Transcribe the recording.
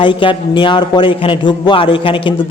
I card নেওয়ার পরে এখানে ঢুকবো। আর এখানে কিন্তু